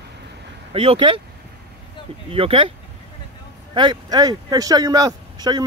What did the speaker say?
Are you okay? You okay? Hey, hey, hey, shut your mouth. Shut your mouth.